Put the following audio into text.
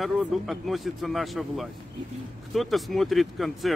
Народу относится наша власть. Кто-то смотрит концерт.